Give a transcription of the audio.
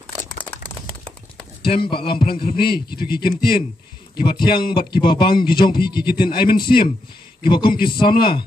Tem ba Lamphrang Kharbani kitu ki kyntien kiba thiang bad kiba bang ki jong phi, ki kyntien ai mynsiem kiba kum ki samla.